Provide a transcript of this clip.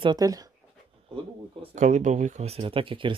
Отель? Колиба Вуйка Василя. Колиба Вуйка Василя, так як і.